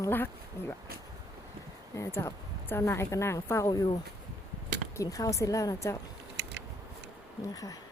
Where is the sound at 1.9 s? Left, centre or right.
Left.